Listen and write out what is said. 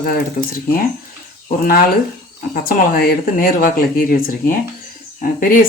எடுத்து வச்சுருக்கேன். ஒரு 4 பச்சை மிளகாய் எடுத்து நேர் வாக்கில் கீறி வச்சுருக்கேன். பெரிய